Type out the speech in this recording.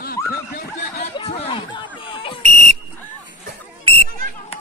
Kheu kheu che, acha.